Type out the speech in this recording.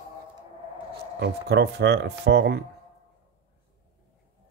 نفكرو في ال forme.